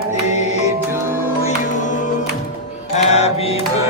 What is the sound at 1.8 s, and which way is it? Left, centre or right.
Music, left.